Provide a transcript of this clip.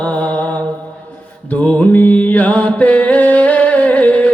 দুনিয়াতে।